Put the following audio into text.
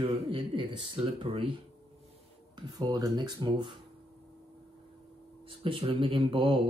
Sure it is slippery before the next move, especially making ball.